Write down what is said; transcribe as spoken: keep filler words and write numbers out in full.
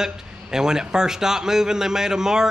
And when it first stopped moving, they made a mark.